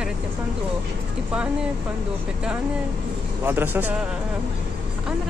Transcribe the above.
Παντού χτυπάνε, παντού πετάνε. Ο άντρας σας; Άντρας.